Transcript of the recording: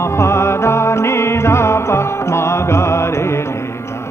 Pa da ni da pa ma ga re ni da.